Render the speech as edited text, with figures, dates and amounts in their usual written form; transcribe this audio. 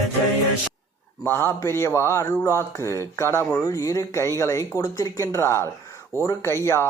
மகா பெரியவா அருள்வாக்கு. கடவுள் இரு கைகளை கொடுத்திருக்கின்றார். ஒரு கையால்.